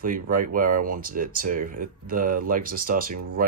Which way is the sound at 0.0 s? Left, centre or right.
Right.